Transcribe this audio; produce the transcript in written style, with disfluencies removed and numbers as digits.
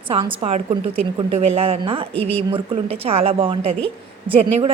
Songs పాడుకుంటూ తినుకుంటూ వెళ్ళాలన్నా ఇవి మురుకులు ఉంటే చాలా బాగుంటుంది. జర్నీ కూడా.